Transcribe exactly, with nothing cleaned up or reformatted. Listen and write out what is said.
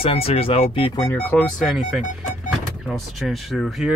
Sensors that will beep when you're close to anything. You can also change to here.